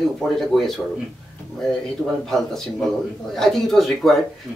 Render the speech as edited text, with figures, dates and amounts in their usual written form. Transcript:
ওপৰত এটা গৈ আছোঁ আৰু সেইটো মানে ভাল এটা চিম্বল হ'ল। I think it was required.